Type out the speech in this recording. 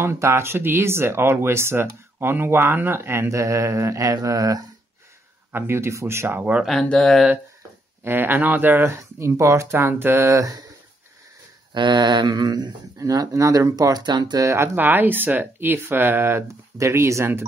Don't touch this, always on one, and have a beautiful shower. And another important advice, if there isn't